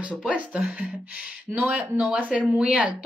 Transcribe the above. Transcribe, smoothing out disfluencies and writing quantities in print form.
Supuesto, no va a ser muy alto.